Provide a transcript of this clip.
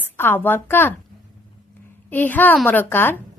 Our car. ଏହା ଆମର car.